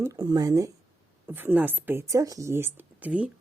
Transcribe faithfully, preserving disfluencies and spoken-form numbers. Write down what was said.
У мене на спицях є дві.